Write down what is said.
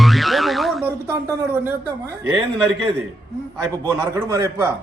ఏమో నరుకుతా అంటున్నాడు, నేద్దామా? ఏంది నరికేది? అయిపో నరకడు మరి ఎప్ప.